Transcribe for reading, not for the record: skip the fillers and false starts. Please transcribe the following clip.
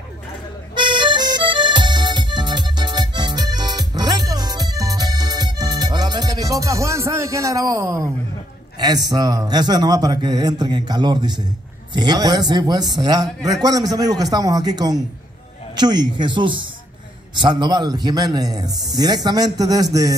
Rico. Solamente mi compa Juan sabe quién la grabó. Eso. Eso es nomás para que entren en calor, dice. Sí, pues, sí, pues, allá. Recuerden, mis amigos, que estamos aquí con Chuy Jesús Sandoval Jiménez. Directamente desde